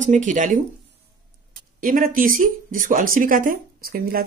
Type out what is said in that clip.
इसमें घी डाली हूँ। ये मेरा तीसी, जिसको अलसी भी कहते हैं, उसको मिला।